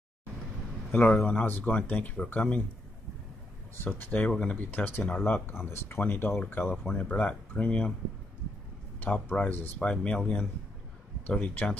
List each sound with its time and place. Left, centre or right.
1.2 s speech: left
3.7 s speech: left
4.3 s speech: centre
4.6 s speech: left
9.0 s speech: centre